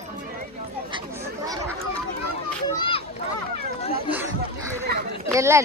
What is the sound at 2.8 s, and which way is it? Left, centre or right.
Children playing, centre.